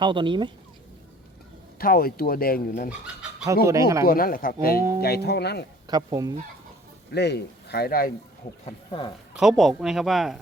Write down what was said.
ท่าตัวนี้ไหม เท่าไอ้ตัวแดงอยู่นั่น เท่าตัวแดงข้างหลัง ลูกตัวนั้นแหละครับแต่ อ๋อ ใหญ่เท่านั้นแหละ ครับผม เล่ขายได้6,500 เขาบอกไหมครับว่า